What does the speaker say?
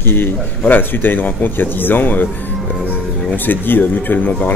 Voilà, suite à une rencontre il y a 10 ans, on s'est dit mutuellement parlant.